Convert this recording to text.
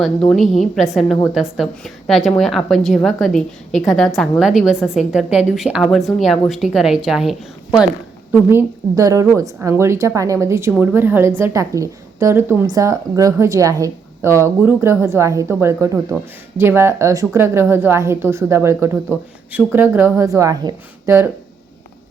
मन दोन्हीही प्रसन्न होत असतं. त्याच्यामुळे आपण जेव्हा कधी एखादा चांगला दिवस असेल तर त्या दिवशी आवर्जून या गोष्टी करायच्या आहे. पण तुम्ही दररोज आंघोळीच्या पाण्यामध्ये चिमूटभर हळद जर टाकली तर तुमचा ग्रह जे आहे, गुरुग्रह जो आहे तो बळकट होतो. जेव्हा शुक्रग्रह जो आहे तो सुद्धा बळकट होतो. शुक्रग्रह जो आहे तर.